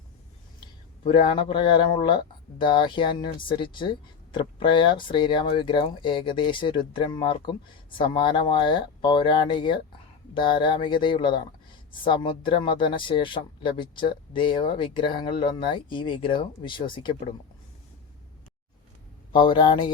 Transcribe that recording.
പുരാണപ്രകാരമുള്ള ഐതിഹ്യമനുസരിച്ച് തൃപ്രയാർ ശ്രീരാമവിഗ്രഹം ഏകാദശ രുദ്രന്മാർക്കും സമാനമായ പൗരാണിക ധാർമ്മികതയുള്ളതാണ്. സമുദ്രമഥനശേഷം ലഭിച്ച ദേവവിഗ്രഹങ്ങളിലൊന്നായി ഈ വിഗ്രഹം വിശ്വസിക്കപ്പെടുന്നു. പൗരാണിക.